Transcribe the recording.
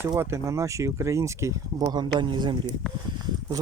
Працювати на нашій українській богом даній землі.